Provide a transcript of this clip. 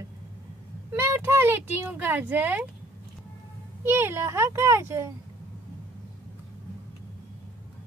मैं उठा लेती हूँ गाजर। ये रहा गाजर।